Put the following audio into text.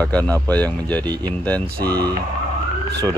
Akan apa yang menjadi intensi saudara.